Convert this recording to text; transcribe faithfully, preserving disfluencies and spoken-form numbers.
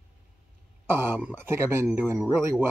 Um, I think I've been doing really well.